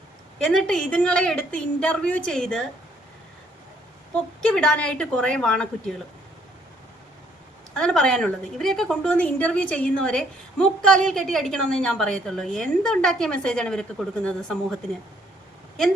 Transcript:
എന്നിട്ട് ഇതുങ്ങളെ എടുത്ത് ഇന്റർവ്യൂ ചെയ്ത് പൊക്കി വിടാനായിട്ട് കുറേ വാണക്കുറ്റികൾ. അതാണ് പറയാനുള്ളത്. ഇവരെയൊക്കെ കൊണ്ടുവന്ന് ഇന്റർവ്യൂ ചെയ്യുന്നവരെ മുക്കാലിയിൽ കെട്ടി അടിക്കണമെന്നേ ഞാൻ പറയത്തുള്ളൂ. എന്തുണ്ടാക്കിയ മെസ്സേജാണ് ഇവരൊക്കെ കൊടുക്കുന്നത് സമൂഹത്തിന്?